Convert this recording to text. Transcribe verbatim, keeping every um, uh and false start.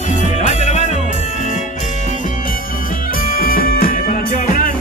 Que levante la mano. Ahí para el tío Abraham.